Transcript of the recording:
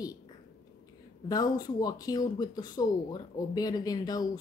Those who are killed with the sword are better than those